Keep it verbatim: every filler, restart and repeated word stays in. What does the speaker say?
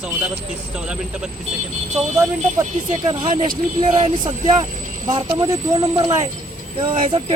चौदा बत्तीस, चौदा मिनिटं बत्तीस सेकंद. चौदा मिनिटं बत्तीस सेकंद. हा नॅशनल प्लेअर आहे आणि सध्या भारतामध्ये दोन नंबरला आहे. अं, ह्याचा.